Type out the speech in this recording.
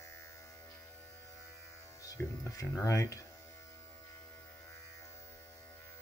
So go left and right.